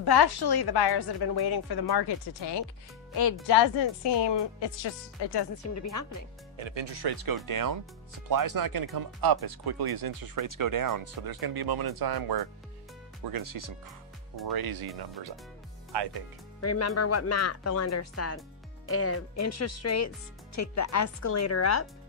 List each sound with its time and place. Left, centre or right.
0.0 s speech: left
5.6 s speech: left
6.5 s speech: right
15.9 s speech: right
16.6 s speech: left